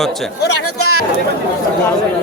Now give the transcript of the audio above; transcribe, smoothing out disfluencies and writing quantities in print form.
হচ্ছে।